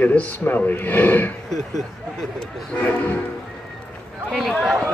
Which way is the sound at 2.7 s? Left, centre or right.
Centre.